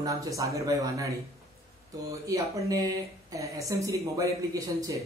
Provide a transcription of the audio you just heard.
નામ છે સાગરભાઈ વાનાણી. તો એ આપણને એસએમસી એક મોબાઈલ એપ્લિકેશન છે.